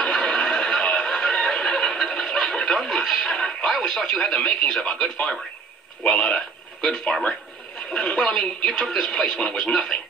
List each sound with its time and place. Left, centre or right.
0.0 s music: left
3.8 s speech: centre
6.0 s speech: left
9.7 s speech: centre